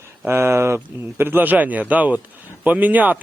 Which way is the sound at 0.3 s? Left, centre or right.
Right.